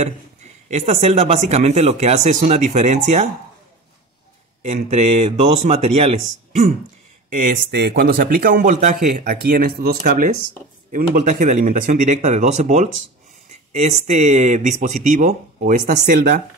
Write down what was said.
Esta celda básicamente lo que hace es una diferencia entre dos materiales. Cuando se aplica un voltaje aquí en estos dos cables, un voltaje de alimentación directa de 12 volts, este dispositivo o esta celda